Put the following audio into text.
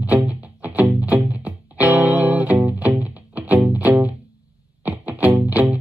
(no speech)